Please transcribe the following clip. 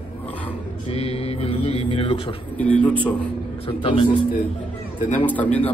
Y Mini Luxor. Mini Luxor. Exactamente. Entonces, tenemos también la